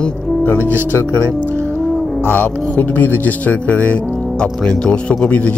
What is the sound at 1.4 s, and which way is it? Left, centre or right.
Music, left.